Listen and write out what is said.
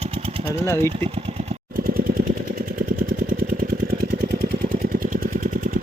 நல்லா வெயிட்டு.